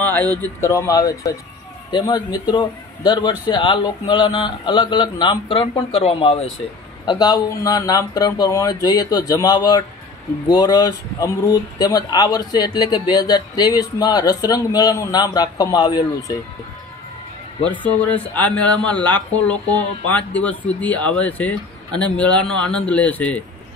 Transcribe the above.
આયોજિત કરવામાં આવે છે. તેમજ મિત્રો, દર વર્ષે આ લોકમેળાના અલગ અલગ નામકરણ પણ કરવામાં આવે છે. અગાઉના નામકરણ પ્રમાણે જોઈએ તો જમાવટ, ગોરસ, અમૃત તેમજ આ વર્ષે એટલે કે 2023માં રસરંગ મેળાનું નામ રાખવામાં આવેલું છે. વર્ષો વર્ષ આ મેળામાં લાખો લોકો 5 દિવસ સુધી આવે છે અને મેળાનો આનંદ લે છે.